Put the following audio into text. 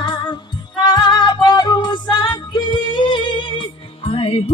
haporusangki, ai.